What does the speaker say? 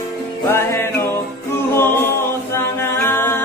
Bahenonku hosana.